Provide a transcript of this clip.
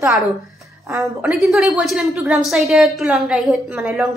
তো আরও অনেকদিন ধরেই বলছিলাম একটু গ্রাম সাইডে একটু লং ড্রাইভ, মানে লং।